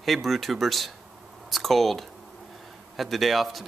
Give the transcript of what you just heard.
Hey BrewTubers, it's cold. Had the day off today.